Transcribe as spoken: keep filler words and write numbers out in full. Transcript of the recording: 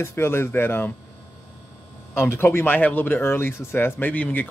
Feel is that um, um, Jacoby might have a little bit of early success, maybe even get.